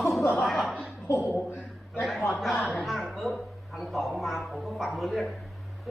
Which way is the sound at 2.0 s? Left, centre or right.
Centre.